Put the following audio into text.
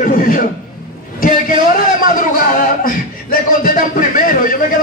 Que el que ora de madrugada le contestan primero. Yo me quedo.